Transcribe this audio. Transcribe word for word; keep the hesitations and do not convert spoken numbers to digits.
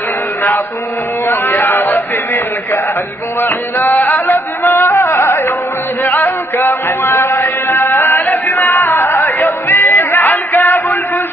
المعصوم يا رب منك. البرع لا ألف ما يرويه عنك، البرع لا ألف ما يرويه عنك. أبو.